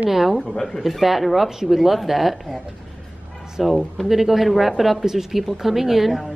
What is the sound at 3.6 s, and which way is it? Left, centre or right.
A woman's voice, centre.